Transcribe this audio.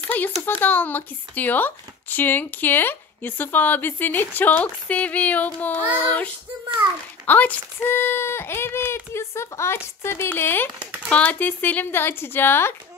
Yusuf'a da almak istiyor. Çünkü Yusuf abisini çok seviyormuş. Açtı. Evet, Yusuf açtı bile. Fatih Selim de açacak.